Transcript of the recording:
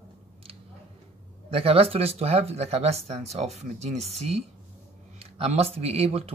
The capacitor is to have the capacitance of مديني C and must be able to.